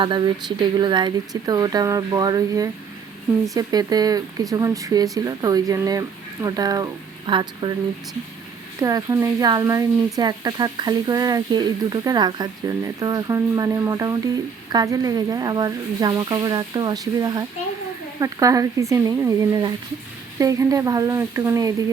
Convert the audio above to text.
সাদা বেডশিট এগুলো গায়ে দিচ্ছি। তো ওটা আমার বর ওই যে নিচে পেতে কিছুক্ষণ শুয়েছিল, তো ওই জন্যে ওটা ভাঁজ করে নিচ্ছি। তো এখন এই যে আলমারির নিচে একটা থাক খালি করে রাখি এই দুটোকে রাখার জন্যে। তো এখন মানে মোটামুটি কাজে লেগে যায়, আবার জামা কাপড় রাখতেও অসুবিধা হয়, বাট করার কিছু নেই, ওই জন্য রাখি। তো এখানটায় ভাবলাম একটুখানি এদিকে।